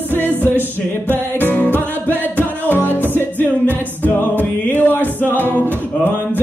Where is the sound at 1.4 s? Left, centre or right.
Left.